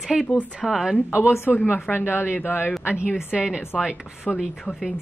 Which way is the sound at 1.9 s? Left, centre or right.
Left.